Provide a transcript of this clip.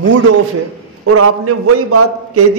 Mood off है और आपने वही बात कह दी।